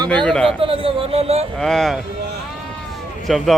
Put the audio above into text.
అన్నీ కూడా చెప్దాం.